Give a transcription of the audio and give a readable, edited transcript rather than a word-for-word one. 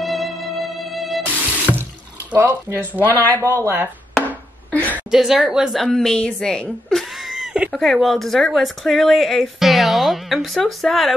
Well, just one eyeball left. Dessert was amazing. Okay, well, dessert was clearly a fail. I'm so sad. I